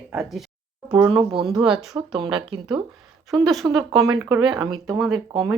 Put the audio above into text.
আর যে পুরনো বন্ধু আছো তোমরা কিন্তু সুন্দর সুন্দর কমেন্ট করবে, আমি তোমাদের কমেন্ট।